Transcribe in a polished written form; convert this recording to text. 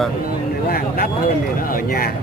Nếu hàng đắt hơn thì nó ở nhà.